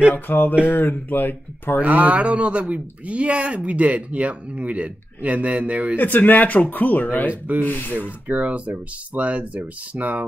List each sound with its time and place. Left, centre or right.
0.1 s speech: left
1.8 s a man's voice: right
5.9 s speech: left
7.2 s speech: right
7.6 s speech: left
8.3 s a man's voice: right